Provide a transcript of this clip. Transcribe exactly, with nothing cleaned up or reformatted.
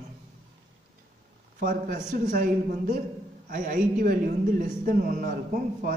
For crushed சாயிலுக்கு வந்து ஐ ID value வந்து less than ஒன்னாக இருக்கும். ஃபார்.